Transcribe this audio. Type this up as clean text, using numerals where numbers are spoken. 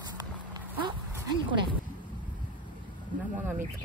あ、何これ。こんなもの見つけ。